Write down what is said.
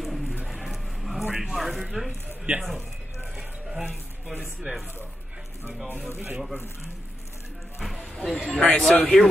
Yeah. All right, so here